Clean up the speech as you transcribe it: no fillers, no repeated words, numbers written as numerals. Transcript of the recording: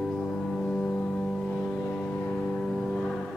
(no speech)